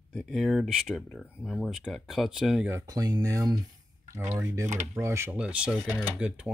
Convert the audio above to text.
The air distributor. Remember, it's got cuts in it. You got to clean them. I already did with a brush. I'll let it soak in there a good 20.